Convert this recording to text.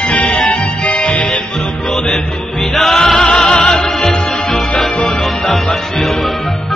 En el embrujo de tu mirar me subyuga con honda pasión.